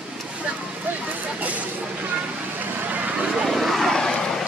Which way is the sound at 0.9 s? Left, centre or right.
Right.